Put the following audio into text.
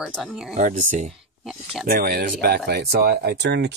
Words on here. Hard to see. Yeah, you can't see the But anyway, there's a video, backlight. So I turned the